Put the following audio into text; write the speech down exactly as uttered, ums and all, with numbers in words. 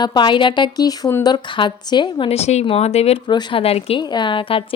পায়রাটা কি সুন্দর খাচ্ছে, মানে সেই মহাদেবের প্রসাদ আর কি খাচ্ছে।